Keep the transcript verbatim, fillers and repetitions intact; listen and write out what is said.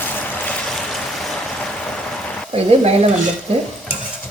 இது மேலே வந்துடுது.